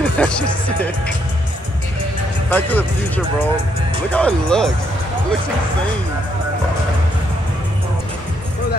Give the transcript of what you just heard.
That's just sick. Back to the Future, bro. Look how it looks. It looks insane. Bro, that